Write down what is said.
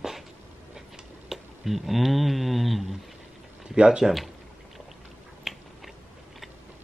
Ti piace?